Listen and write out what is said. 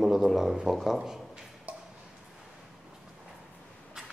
Los dos lados enfocados.